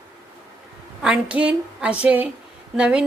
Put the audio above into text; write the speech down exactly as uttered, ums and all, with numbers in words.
आणखीन असे नवीन.